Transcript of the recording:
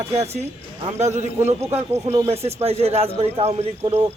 সাথে আছি। আমরা যদি কোনো প্রকার কখনো মেসেজ পাই যে রাজবাড়িতে আওয়ামী লীগ কোনো